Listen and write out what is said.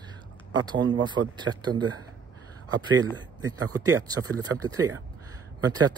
Att hon var född 30 april 1971, så jag fyllde 53. Men 30